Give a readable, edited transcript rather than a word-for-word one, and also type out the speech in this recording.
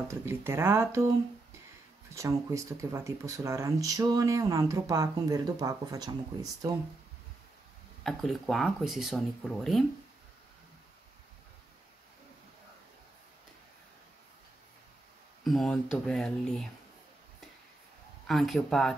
Altro glitterato, facciamo questo che va tipo sull'arancione, un altro opaco, un verde opaco, facciamo questo. Eccoli qua, questi sono i colori. Molto belli, anche opachi.